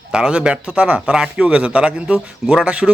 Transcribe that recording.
তারা যে ব্যর্থতা না, তারা আটকেও গেছে, তারা কিন্তু গোড়াটা শুরু।